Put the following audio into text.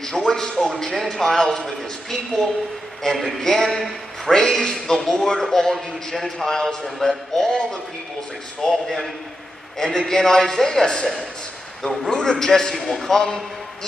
Rejoice, O Gentiles, with his people. And again, praise the Lord, all you Gentiles, and let all the peoples extol him. And again, Isaiah says, the root of Jesse will come,